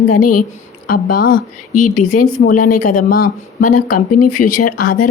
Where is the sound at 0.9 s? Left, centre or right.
Left.